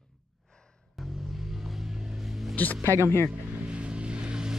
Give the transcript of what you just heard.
Just peg them here.